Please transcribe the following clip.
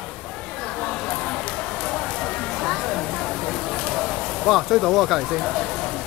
哇！追到喎，隔離先。